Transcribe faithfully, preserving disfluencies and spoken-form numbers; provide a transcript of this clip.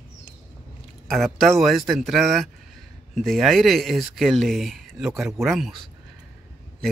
Adaptado a esta entrada de aire es que le lo carburamos. Le